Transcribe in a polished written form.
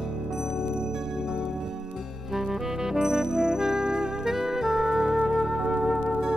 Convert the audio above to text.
(no speech)